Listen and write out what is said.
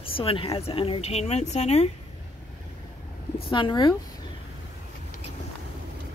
This one has an entertainment center and sunroof.